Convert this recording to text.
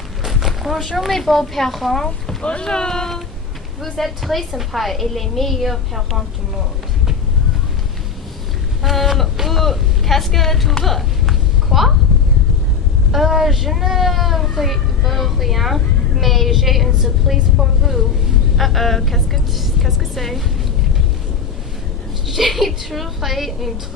Bonjour mes beaux parents. Bonjour. Vous êtes très sympas et les meilleurs parents du monde. Ou qu'est-ce que tu veux? Quoi? Je ne veux rien, mais j'ai une surprise pour vous. Uh-oh, qu'est-ce que c'est? J'ai trouvé un